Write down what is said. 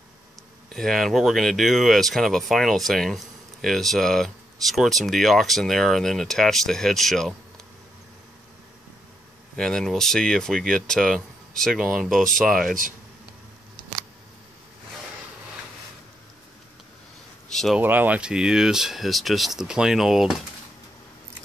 And what we're going to do as kind of a final thing is squirt some deox in there and then attach the head shell. And then we'll see if we get signal on both sides. So what I like to use is just the plain old